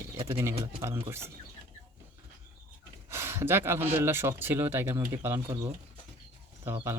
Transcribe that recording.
এতদিন এগুলোকে পালন করছি। যাক, আলহামদুলিল্লাহ, শখ ছিল টাইগার মুরগি পালন করব, তো পালন।